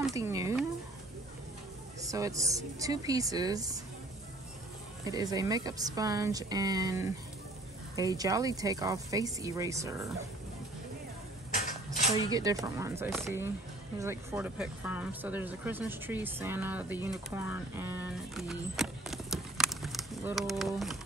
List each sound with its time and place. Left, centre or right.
0.1 s speech: centre
2.0 s speech: centre
5.0 s speech: centre
11.5 s a sound: left
12.3 s speech: centre